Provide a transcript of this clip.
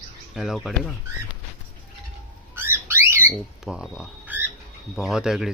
Allow करेगा? ओ बाबा, बहुत।